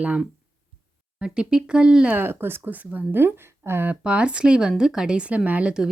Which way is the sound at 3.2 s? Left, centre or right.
Right.